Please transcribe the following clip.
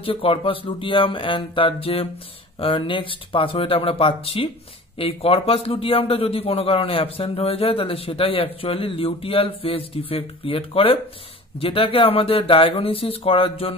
যে corpus luteum and তার যে নেক্সট পাথওয়েটা আমরা পাচ্ছি, এই কর্পাস লুটিয়ামটা যদি কোনো কারণে অ্যাবসেন্ট হয়ে যায়, তাহলে সেটাই actually luteal phase defect create করে, যেটাকে আমাদের ডায়াগনোসিস করার জন্য।